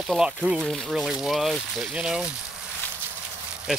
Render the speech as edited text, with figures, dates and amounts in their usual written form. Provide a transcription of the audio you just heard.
A lot cooler than it really was, but you know,